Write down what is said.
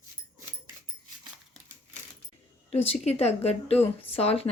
రుచికి తగ్గట్టు సాల్ట్.